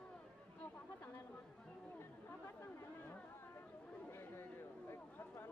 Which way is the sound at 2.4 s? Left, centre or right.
Left.